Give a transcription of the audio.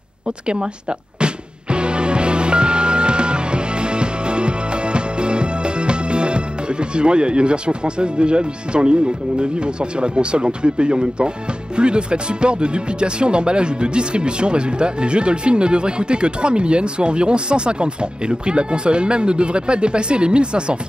をつけました。 Effectivement, il y a une version française déjà du site en ligne, donc à mon avis, ils vont sortir la console dans tous les pays en même temps. Plus de frais de support, de duplication, d'emballage ou de distribution, résultat, les jeux Dolphin ne devraient coûter que 3000 yens, soit environ 150 francs. Et le prix de la console elle-même ne devrait pas dépasser les 1500 francs.